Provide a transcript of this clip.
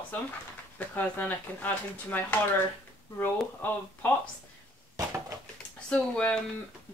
Awesome, because then I can add him to my horror row of pops. So.